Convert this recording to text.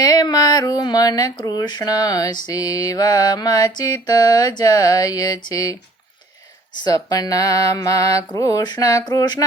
મારું મન કૃષ્ણ સેવામાં ચિત જાય છે. સપનામાં કૃષ્ણ કૃષ્ણ.